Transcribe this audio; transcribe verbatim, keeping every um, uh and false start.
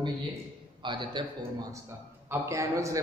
में ये आ जाता है फोर मार्क्स का। आपके एनुअल।